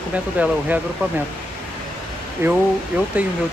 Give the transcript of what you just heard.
Documento dela, o reagrupamento. Eu tenho meu.